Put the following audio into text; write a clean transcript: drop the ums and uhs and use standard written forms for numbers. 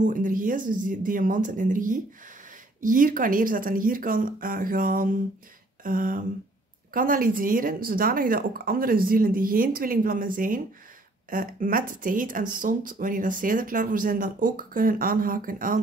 Energie is, dus die diamanten energie, hier kan neerzetten en hier kan gaan kanaliseren, zodanig dat ook andere zielen die geen tweelingvlammen zijn, met tijd en stond, wanneer dat zij er klaar voor zijn, dan ook kunnen aanhaken aan.